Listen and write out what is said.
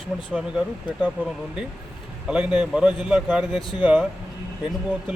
లక్ష్మణ స్వామి గారు పిఠాపురం నుండి, అలాగనే మరో జిల్లా కార్యదర్శిగా పెనుబోతుల.